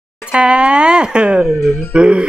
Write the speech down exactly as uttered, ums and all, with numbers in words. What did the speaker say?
แท้